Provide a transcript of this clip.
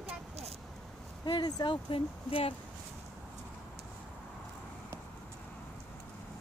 That way. Where is open? There.